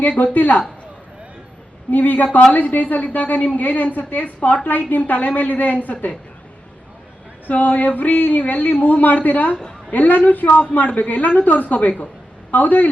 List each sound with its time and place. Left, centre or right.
0.3 s speech: left
1.9 s speech: left
7.4 s speech: left